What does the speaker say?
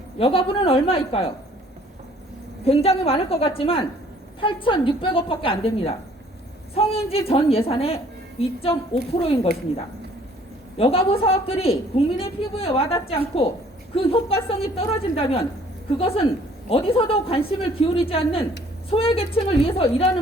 여가부는 얼마일까요? 굉장히 많을 것 같지만 8,600억밖에 안 됩니다. 성인지 전 예산의 2.5%인 것입니다. 여가부 사업들이 국민의 피부에 와닿지 않고 그 효과성이 떨어진다면 그것은 어디서도 관심을 기울이지 않는 소외계층을 위해서 일하는